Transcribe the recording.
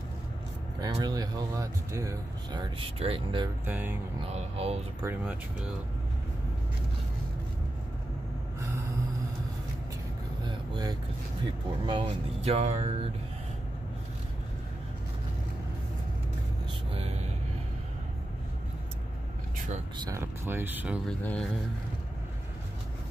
There ain't really a whole lot to do. I already straightened everything and all the holes are pretty much filled. Can't go that way because the people are mowing the yard. Go this way. The truck's out of place over there.